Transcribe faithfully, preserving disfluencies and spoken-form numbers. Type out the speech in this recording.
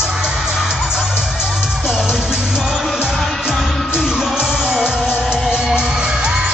ต่อให้เป็นร้อยล้านครั้งก็ยอม